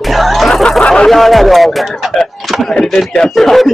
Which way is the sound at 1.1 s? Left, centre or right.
Centre.